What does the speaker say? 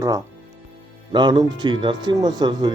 நானும் ஸ்ரீ நரசிம்ம சரஸ்வதி.